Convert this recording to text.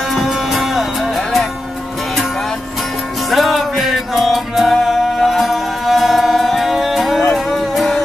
Za vedno mlad.